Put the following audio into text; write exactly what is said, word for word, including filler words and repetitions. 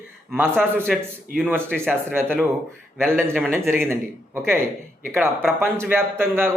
Massachusetts university శాస్త్రవేత్తలు వెల్లడించడం అనేది జరిగిందండి. ఓకే, ఇక్కడ ప్రపంచవ్యాప్తంగా.